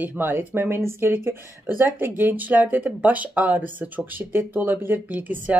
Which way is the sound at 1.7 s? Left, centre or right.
Right.